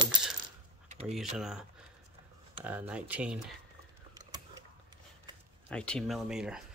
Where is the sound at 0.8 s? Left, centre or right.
Right.